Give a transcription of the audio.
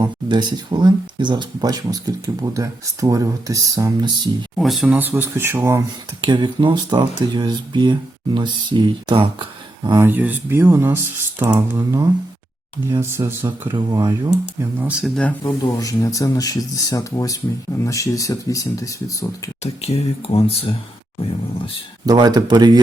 10 хвилин. І зараз побачимо, скільки буде створюватись сам носій. Ось у нас вискочило таке вікно: "Вставте USB носій". Так, а USB у нас вставлено. Я це закриваю. І у нас іде продовження. Це на 68, на 68 десь відсотків. Таке віконце появилось. Давайте перевіримо.